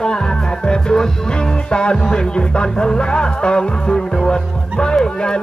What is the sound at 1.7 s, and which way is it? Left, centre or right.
Speech, left.